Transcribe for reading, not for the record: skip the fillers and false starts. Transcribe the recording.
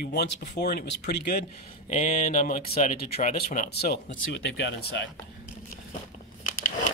Once before and it was pretty good, and I'm excited to try this one out. So let's see what they've got inside.